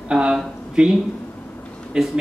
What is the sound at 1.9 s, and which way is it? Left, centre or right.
Speech, centre.